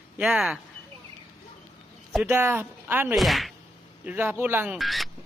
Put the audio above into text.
Ya. Sudah anu ya. Sudah pulang.